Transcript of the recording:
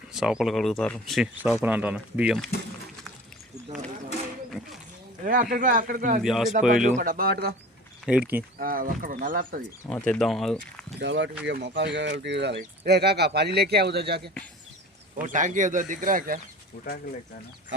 చేపలు కడుగుతారు. చేపలు అంటాను, బియ్యం. గ్యాస్ పొయ్యిలు. ఏడికి? అక్కడ నల్ల వస్తుంది. తెద్దాం ఆగు. डब्बा ये मौका తీయాలి. ए काका, पानी लेके आओ उधर जाके। वो टांकी उधर दिख रहा है क्या? उठा के लेके आना।